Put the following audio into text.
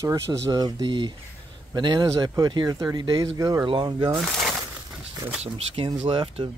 Sources of the bananas I put here 30 days ago are long gone. Just have some skins left of